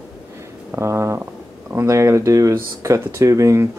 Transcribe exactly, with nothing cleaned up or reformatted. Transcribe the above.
Uh, one thing I gotta do is cut the tubing.